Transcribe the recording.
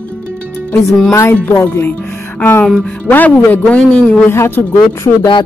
It's mind-boggling. While we were going in, we had to go through that.